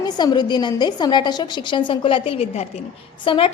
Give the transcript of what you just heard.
मी समृद्धी नंदे, सम्राट अशोक शिक्षण संकुलातील विद्यार्थिनी. सम्राट.